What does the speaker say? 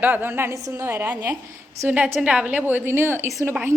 അതുകൊണ്ടാണ് ഇസുന്ന് വരാഞ്ഞേ. ഇസുവിന്റെ അച്ഛൻ രാവിലെ പോയതിന് ഇസുവിന് ഭയങ്കര.